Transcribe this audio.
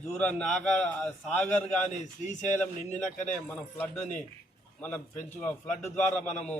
సాగర్ కానీ శ్రీశైలం నిండినాకనే మనం ఫ్లడ్ని మనం ఫ్లడ్ ద్వారా మనము.